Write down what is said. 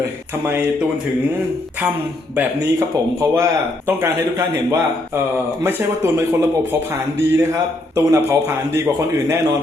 ทำไมตูนถึงทำแบบนี้ครับผม เพราะว่าต้องการให้ทุกท่านเห็นว่าไม่ใช่ว่าตูนเป็นคนระบบเผาผลาญดีนะครับ ตูนอะเผาผลาญดีกว่าคนอื่นแน่นอน